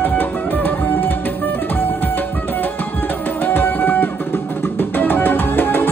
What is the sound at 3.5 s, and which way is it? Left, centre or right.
Music, left.